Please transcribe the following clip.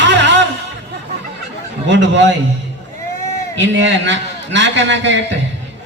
Good boy. ಇನ್ನು ಹೇಳ, ನಾಲ್ಕ ನಾಲ್ಕ ಎಟ್ಟು?